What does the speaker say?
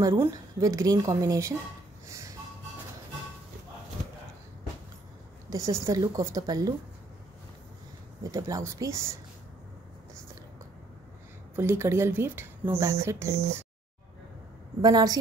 Maroon with green combination. This is the look of the pallu with the blouse piece. This is the look. Fully kadiyal weaved, no backside threads. Banarsi.